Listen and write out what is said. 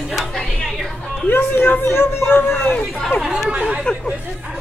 Yummy, yummy, yummy, yummy.